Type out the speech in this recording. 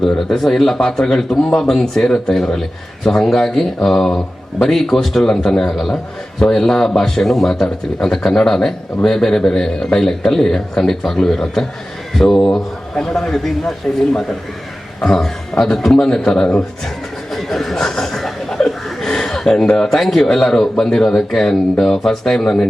ಇರುತ್ತೆ. ಸೊ ಎಲ್ಲ ಪಾತ್ರಗಳು ತುಂಬ ಬಂದು ಸೇರುತ್ತೆ ಇದರಲ್ಲಿ. ಸೊ ಹಾಗಾಗಿ ಬರೀ ಕೋಸ್ಟಲ್ ಅಂತಲೇ ಆಗಲ್ಲ. ಸೊ ಎಲ್ಲ ಭಾಷೆನೂ ಮಾತಾಡ್ತೀವಿ ಅಂತ ಕನ್ನಡನೇ ಬೇರೆ ಬೇರೆ ಬೇರೆ ಡೈಲೆಕ್ಟಲ್ಲಿ ಖಂಡಿತವಾಗ್ಲೂ ಇರುತ್ತೆ. ಸೊ ಕನ್ನಡನ ವಿಭಿನ್ನ ಶೈಲಿಯಲ್ಲಿ ಮಾತಾಡ್ತೀವಿ. ಹಾಂ, ಅದು ತುಂಬಾ ಥರ ಇರುತ್ತೆ. And thank you ಎಲ್ಲರೂ ಬಂದಿರೋದಕ್ಕೆ. And first time ನಾನು.